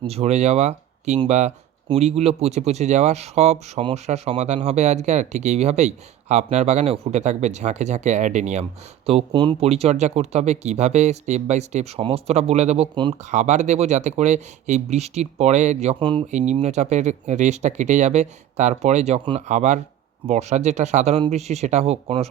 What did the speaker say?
ঝরে যাওয়া কিংবা কুঁড়িগুলো পচে পচে যাওয়া সব সমস্যার সমাধান হবে আজকে। আর ঠিক এইভাবেই আপনার বাগানেও ফুটে থাকবে ঝাঁকে ঝাঁকে অ্যাডেনিয়াম। তো কোন পরিচর্যা করতে হবে, কিভাবে step by step সমস্তটা বলে দেবো, কোন খাবার দেবো যাতে করে এই বৃষ্টির পরে যখন এই নিম্নচাপের রেশটা কেটে যাবে, তারপরে যখন আবার বর্ষার যেটা সাধারণ বৃষ্টি সেটা হোক, কোনো।